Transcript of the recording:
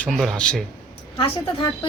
সুন্দর হাসি। হাসি তো থাকবে।